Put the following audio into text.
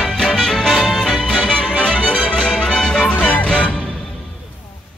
(no speech)